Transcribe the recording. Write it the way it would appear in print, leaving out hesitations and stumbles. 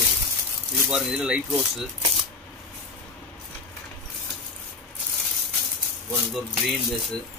இது பாருங்க, இதில் லைட் ரோஸு, இது ஒரு க்ரீன் பேஸு.